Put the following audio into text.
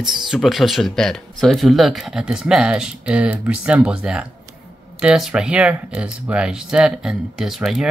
It's super close to the bed. So if you look at this mesh, it resembles that. This right here is where I said, and this right here.